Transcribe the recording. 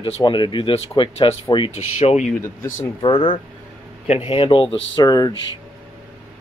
I just wanted to do this quick test for you to show you that this inverter can handle the surge.